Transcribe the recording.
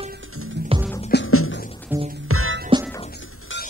(no speech)